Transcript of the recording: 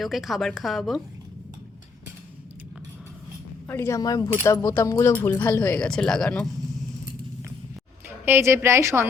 ওকে খাবার খাওয়াবো। আর এই যে আমার বোতামগুলো ভুলভাল হয়ে গেছে লাগানো। এই যে প্রায়।